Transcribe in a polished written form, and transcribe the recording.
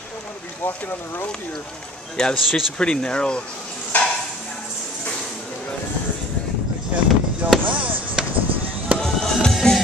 I don't want to be walking on the road here. Yeah, the streets are pretty narrow. Cafe Del Mar.